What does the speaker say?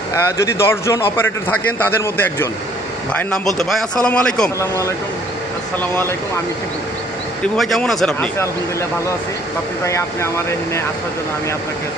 যদি 10 জন অপারেটর থাকেন তাদের মধ্যে একজন। ভাইয়ের নাম বলতে। ভাই আসসালামু আলাইকুম। আসসালামু আলাইকুম। আসসালামু আলাইকুম, আমি টিপু। টিপু ভাই কেমন আছেন আপনি? আছি আলহামদুলিল্লাহ ভালো আছি। বাপি ভাই, আপনি আমার এখানে আসার জন্য আমি আপনাকে